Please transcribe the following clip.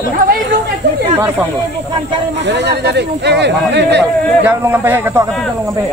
Sabar, Bang. Jadi, jadi, jadi. Jangan lu ngampehe, ketua, ketua, jangan lu ngampehe.